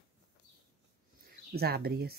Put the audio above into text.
Vamos abrir assim.